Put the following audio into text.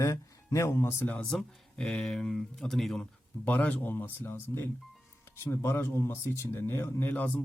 Ne olması lazım? Adı neydi onun? Baraj olması lazım değil mi? Şimdi baraj olması için de ne lazım?